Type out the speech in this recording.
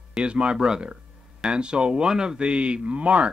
is my brother. And so one of the marks